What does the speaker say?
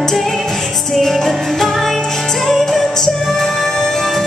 Day, stay the night, take a chance.